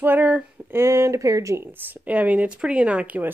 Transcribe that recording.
Sweater and a pair of jeans. I mean, it's pretty innocuous.